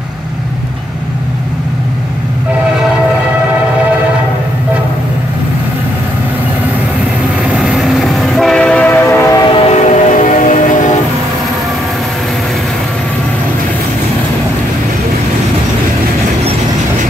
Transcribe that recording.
(no speech)